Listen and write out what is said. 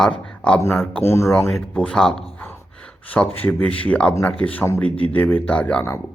আর আপনার কোন রঙের পোশাক সবচেয়ে বেশি আপনাকে সমৃদ্ধি দেবে তা জানাবো।